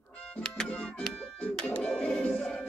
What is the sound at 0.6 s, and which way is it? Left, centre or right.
Music, centre.